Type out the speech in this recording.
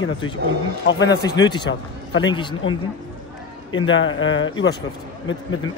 Natürlich unten, auch wenn er es nicht nötig hat, verlinke ich ihn unten in der Überschrift mit dem.